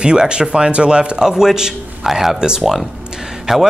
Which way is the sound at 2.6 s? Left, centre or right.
Centre.